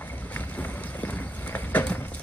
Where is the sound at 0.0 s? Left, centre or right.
Left.